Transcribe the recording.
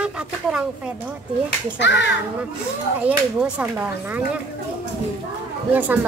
Atuh kurang pedo tuh ya bisa makan mah. Iya Ibu sambalna nya. Iya sambal.